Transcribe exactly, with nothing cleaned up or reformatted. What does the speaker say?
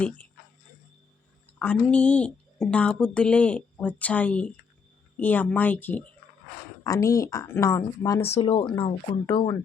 అన్నీ నా బుద్ధులే వచ్చాయి ఈ అమ్మాయికి అని నా మనసులో నవ్వుకుంటూ ఉంటాడు.